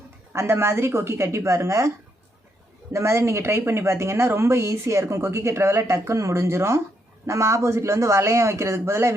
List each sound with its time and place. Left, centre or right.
0.3 s speech: right
2.9 s speech: right